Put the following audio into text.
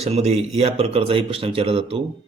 मध्ये या प्रकारचाही प्रश्न विचारला जातो.